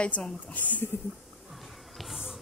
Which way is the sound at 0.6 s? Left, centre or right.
Left.